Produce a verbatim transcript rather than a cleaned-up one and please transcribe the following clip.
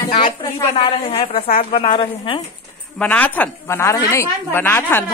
आज पूरी बना रहे हैं, प्रसाद बना रहे हैं, बनाथन, बना रहे नहीं, बनाथन।